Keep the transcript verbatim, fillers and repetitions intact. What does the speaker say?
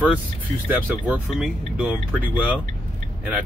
First few steps have worked for me, doing pretty well. And I